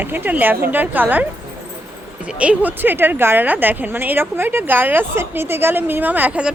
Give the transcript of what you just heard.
দেখেন এটা lavender colour. এই হচ্ছে এটার গারারা দেখেন, মানে এরকম একটা গারারা সেট নিতে গেলে মিনিমাম 1000।